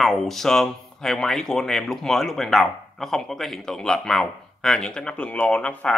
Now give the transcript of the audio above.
Màu sơn theo máy của anh em lúc mới lúc ban đầu, nó không có cái hiện tượng lệch màu ha. Những cái nắp lưng lô nó pha.